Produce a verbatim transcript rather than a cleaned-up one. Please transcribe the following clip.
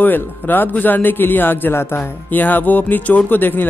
Joel रात गुजारने के लिए आग जलाता है। यहाँ वो अपनी चोट को देखने।